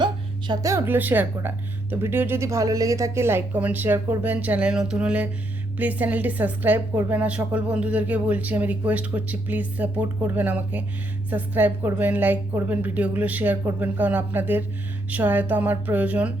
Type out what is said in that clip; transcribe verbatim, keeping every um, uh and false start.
সাথে ওগুলো শেয়ার করার। তো ভিডিও যদি ভালো লেগে থাকে like comment share করবেন। চ্যানেল নতুন হলে প্লিজ চ্যানেলটি সাবস্ক্রাইব করবেন। আর সকল বন্ধুদেরকে বলছি, আমি রিকোয়েস্ট করছি, প্লিজ সাপোর্ট করবেন আমাকে, সাবস্ক্রাইব করবেন, লাইক করবেন, ভিডিওগুলো শেয়ার করবেন, কারণ আপনাদের সহায়তা আমার প্রয়োজন।